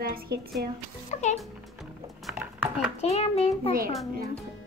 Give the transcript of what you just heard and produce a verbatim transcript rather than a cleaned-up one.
Basket too. Okay. The jam and the There. honey.